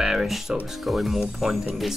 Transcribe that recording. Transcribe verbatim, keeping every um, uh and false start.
Bearish, so it's going more pointing this